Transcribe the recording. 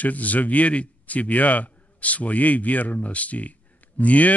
Заверить тебя в своей верности. Не.